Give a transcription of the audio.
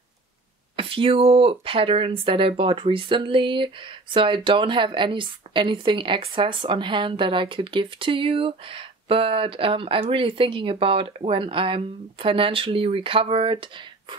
A few patterns that I bought recently, so I don't have anything excess on hand that I could give to you. But I'm really thinking about when I'm financially recovered.